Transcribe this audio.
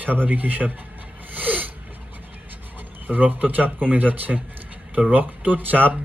স্বাভাবিক হিসাব। রক্তচাপ কমে যাচ্ছে। তো রক্তচাপ।